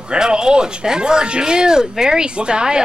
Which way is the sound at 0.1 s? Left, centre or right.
Right.